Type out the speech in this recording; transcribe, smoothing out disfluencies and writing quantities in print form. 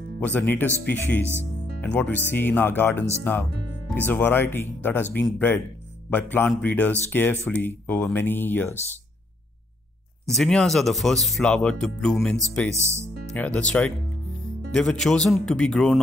was the native species, and what we see in our gardens now is a variety that has been bred by plant breeders carefully over many years. Zinnias are the first flower to bloom in space. Yeah, that's right. They were chosen to be grown